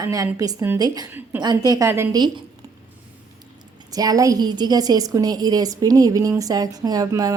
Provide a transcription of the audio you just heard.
అని అనిపిస్తుంది. అంతేకాదండి, చాలా ఈజీగా చేసుకునే ఈ రెసిపీని ఈవినింగ్ స్నాక్స్.